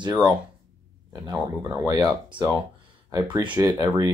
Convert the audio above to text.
And now we're moving our way up. So I appreciate every